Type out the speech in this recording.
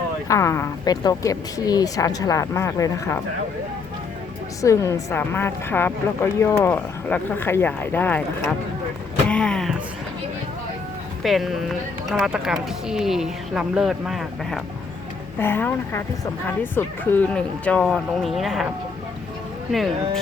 เป็นโต๊ะเก็บที่ชาญฉลาดมากเลยนะครับ ซึ่งสามารถพับแล้วก็ย่อแล้วก็ขยายได้นะครับ เป็นนวัตกรรมที่ล้ำเลิศมากนะครับ แล้วนะคะที่สำคัญที่สุดคือ 1 จอตรงนี้นะครับ 1